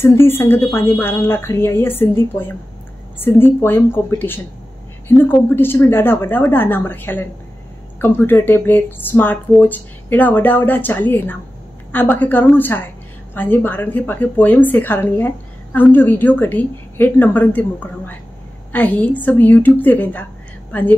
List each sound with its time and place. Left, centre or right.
0.0 s a woman's voice: centre